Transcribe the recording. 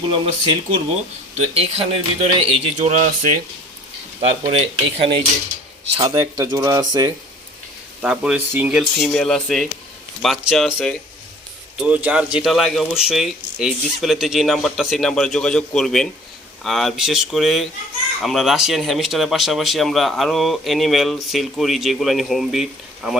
আমরা সেল করব। তো এখানের ভিতরে এই যে জোড়া আছে, তারপরে এখানে এই যে সাদা একটা জোড়া আছে, তারপরে সিঙ্গেল ফিমেল আছে, বাচ্চা আছে। তো যার যেটা লাগে অবশ্যই এই ডিসপ্লেতে যে নাম্বারটা সেই নাম্বারে যোগাযোগ করবেন। আর বিশেষ করে আমরা রাশিয়ান হ্যামস্টারের পাশাপাশি আমরা আরও অ্যানিমেল সেল করি, যেগুলো হোম বিট।